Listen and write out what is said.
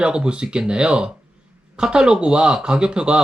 라고 볼 수 있겠네요. 카탈로그와 가격표가